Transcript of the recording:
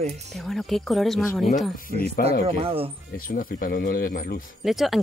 Pero bueno, qué colores más bonitos. ¿Es una flipada o qué? Es una flipada, no le ves más luz. De hecho,